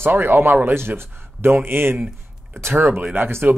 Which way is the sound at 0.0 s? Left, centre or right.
Right.